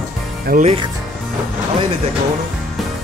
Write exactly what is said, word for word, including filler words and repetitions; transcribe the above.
En licht. Alleen het decor nog.